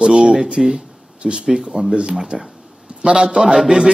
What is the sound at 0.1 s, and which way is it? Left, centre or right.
Speech, right.